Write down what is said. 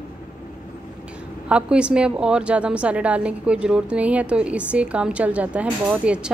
आपको इसमें अब और ज़्यादा मसाले डालने की कोई ज़रूरत नहीं है, तो इससे काम चल जाता है बहुत ही अच्छा।